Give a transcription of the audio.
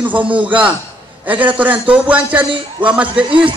Uniform iga, egere torente obwanchani bwa Masige East.